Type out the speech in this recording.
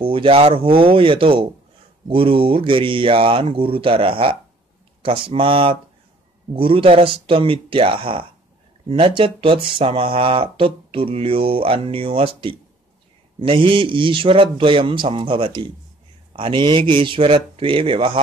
पूजार्हो यतो गुरुर्गरीयान् गुरुतरः। कस्मात् गुरुतरस्त्वमित्याह। न च त्वत्समः त्वत्तुल्यो अन्यो अस्ति। न हि ईश्वरद्वयं सम्भवति। अनेक ईश्वरत्वे।